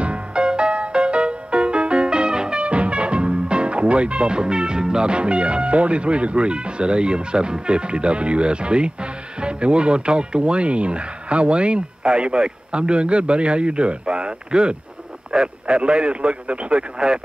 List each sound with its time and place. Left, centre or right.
0.0 s music: right
9.4 s speech: right